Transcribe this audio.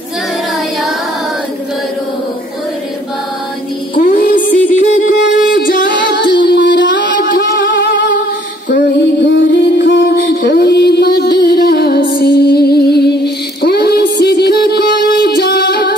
जरा याद करो कुर्बानी। कोई सिख कोई जात मराठा, कोई गोरखा कोई मद्रासी, कोई सिख कोई जात।